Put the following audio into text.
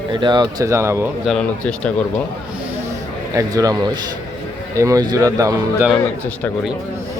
এটা হচ্ছে জানানোর চেষ্টা করব। এক জোড়া মহিষ, এই মহিষ জোড়ার দাম জানানোর চেষ্টা করি।